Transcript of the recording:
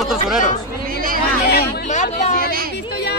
Los tesoreros.